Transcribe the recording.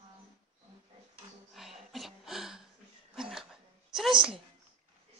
Ma ei tea, võtme, see on Leslie.